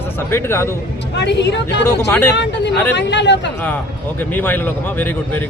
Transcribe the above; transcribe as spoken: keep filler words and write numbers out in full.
Subject కాదు. వాడు hero కాదు, ఇప్పుడు ఒక మాట జీరో అంటుంది మా అరే మహిళా లోకం. ఆ, ఓకే, మీ మహిళ లోకమా? Very good, very.